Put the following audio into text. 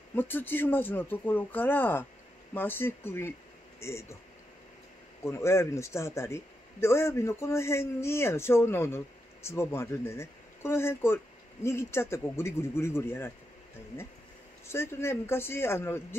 もう土踏まずのところから、まあ、足首、この親指の下あたり。で、親指のこの辺に、小脳のツボもあるんでね、この辺こう、握っちゃって、こう、グリグリグリグリやられたりね。それとね、昔、